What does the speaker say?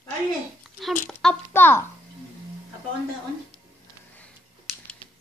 빨리. 아빠. 아빠 온다, 온다.